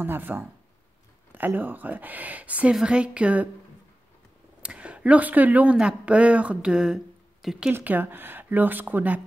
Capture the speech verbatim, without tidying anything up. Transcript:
Avant. Alors, c'est vrai que lorsque l'on a peur de, de quelqu'un, lorsqu'on a